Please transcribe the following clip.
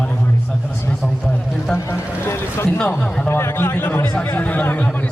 ಸಹಕರಿಸಬೇಕು ಅಂತ ಕೇಳ್ತಾ, ಇನ್ನು ಹಲವಾರು ಗೀತೆಗಳು, ಹೊಸ ಗೀತೆಗಳು.